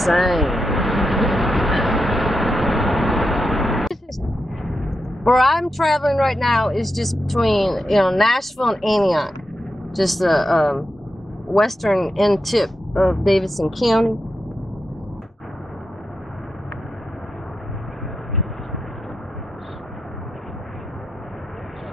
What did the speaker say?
Insane. Where I'm traveling right now is just between, you know, Nashville and Antioch. Just the western end tip of Davidson County.